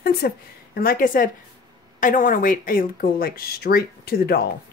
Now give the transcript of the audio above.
Expensive. And like I said, I don't want to wait. I go like straight to the doll.